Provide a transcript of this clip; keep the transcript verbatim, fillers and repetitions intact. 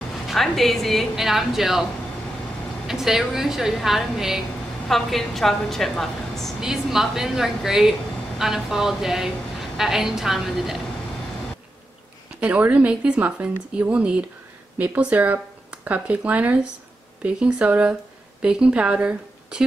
I'm Daisy. And I'm Jill. And today we're going to show you how to make pumpkin chocolate chip muffins. These muffins are great on a fall day at any time of the day. In order to make these muffins, you will need maple syrup, cupcake liners, baking soda, baking powder, two